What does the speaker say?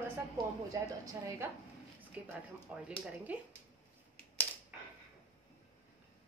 थोड़ा सा कॉम हो जाए तो अच्छा रहेगा। इसके बाद हम ऑयलिंग करेंगे।